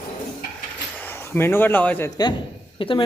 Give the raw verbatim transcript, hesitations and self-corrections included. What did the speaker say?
Menu card लावायचे आहेत काय इथं?